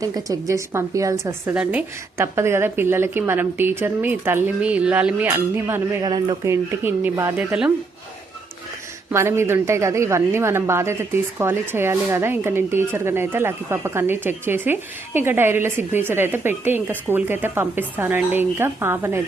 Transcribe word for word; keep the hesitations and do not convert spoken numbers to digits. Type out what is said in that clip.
ఇంకా చెక్ చేసి పంపించాల్సి వస్తుందండి. తప్పదు కదా పిల్లలకి. మనం టీచర్ మీ, తల్లి మీ, ఇల్లాలి మీ, అన్నీ మనమే కదండి. ఒక ఇంటికి ఇన్ని బాధ్యతలు మన మీద ఉంటాయి కదా. ఇవన్నీ మనం బాధ్యత తీసుకోవాలి, చేయాలి కదా. ఇంకా నేను టీచర్గానైతే లక్కీ పాపకు అన్నీ చెక్ చేసి ఇంకా డైరీలో సిగ్నేచర్ అయితే పెట్టి ఇంకా స్కూల్కి అయితే పంపిస్తానండి. ఇంకా పాపనైతే.